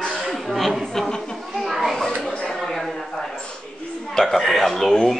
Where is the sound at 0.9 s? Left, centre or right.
Centre.